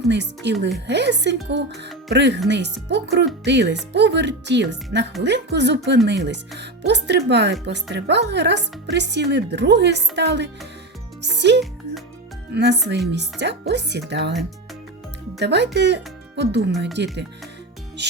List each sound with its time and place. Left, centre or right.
0.1 s a woman's voice: right
12.5 s a woman's voice: right
15.4 s a woman's voice: right